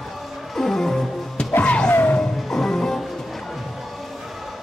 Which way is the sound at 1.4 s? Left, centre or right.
Left.